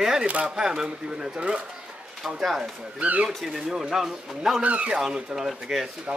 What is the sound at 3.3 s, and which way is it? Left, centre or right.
A man's voice, centre.